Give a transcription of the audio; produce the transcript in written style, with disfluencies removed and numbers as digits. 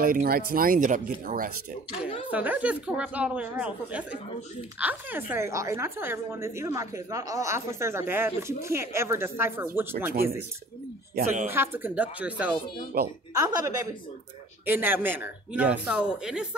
Violating rights, and I ended up getting arrested. Yeah, so they're just corrupt all the way around. I can't say, and I tell everyone this, even my kids, not all officers are bad, but you can't ever decipher which one is it. Yeah. So you have to conduct yourself. Well, I'm coming, baby, in that manner, you know. Yes. So, and it